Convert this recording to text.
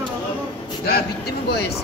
Ya bitti mi bu?